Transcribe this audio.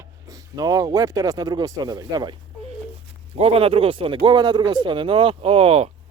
No, łeb teraz na drugą stronę weź, dawaj. Głowa na drugą stronę, głowa na drugą stronę, no, o.